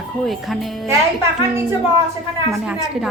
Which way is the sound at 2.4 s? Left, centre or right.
Centre.